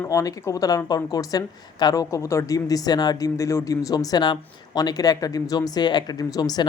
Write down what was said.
অনেকে কবুতর লালন পালন করছেন, কারো কবুতর ডিম দিচ্ছে না, ডিম দিলেও ডিম জমছে না, অনেকের একটা ডিম জমছে, একটা ডিম জমছে না।